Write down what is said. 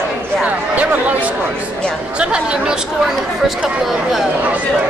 Yeah. No, there were low scores. Yeah. Sometimes there were no score in the first couple of.